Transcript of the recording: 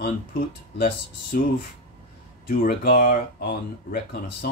On peut les suivre du regard en reconnaissant.